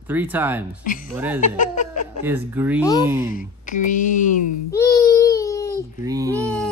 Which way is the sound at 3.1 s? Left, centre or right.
Centre.